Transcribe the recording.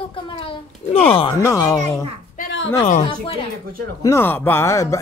Camarada. No, no. Pero no. No, va.